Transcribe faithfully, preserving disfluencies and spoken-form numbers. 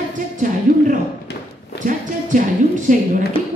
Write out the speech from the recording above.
Cha-cha-cha y un rock. Cha-cha-cha y un sailor. Aquí.